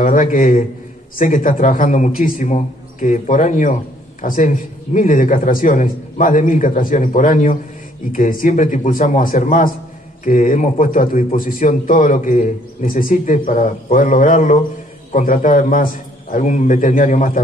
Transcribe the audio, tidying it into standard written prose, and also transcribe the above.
La verdad que sé que estás trabajando muchísimo, que por año haces miles de castraciones, más de 1000 castraciones por año, y que siempre te impulsamos a hacer más, que hemos puesto a tu disposición todo lo que necesites para poder lograrlo, contratar más, algún veterinario más.